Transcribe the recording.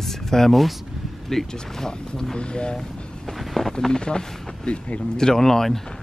Thermals. Luke just parked on the meter. Luke's paid on the meter. Did it online.